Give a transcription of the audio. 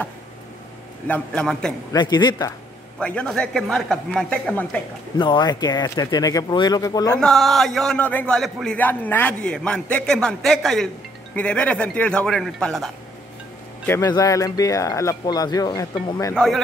La mantengo. ¿La exquisita? Pues yo no sé qué marca, manteca es manteca. No, es que este tiene que producir lo que Colón. No, yo no vengo a darle publicidad a nadie. Manteca es manteca y mi deber es sentir el sabor en el paladar. ¿Qué mensaje le envía a la población en estos momentos? No, yo le